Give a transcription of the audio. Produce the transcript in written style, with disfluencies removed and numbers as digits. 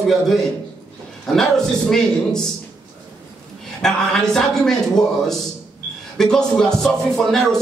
We are doing. And neurosis means, and his argument was, because we are suffering from neurosis.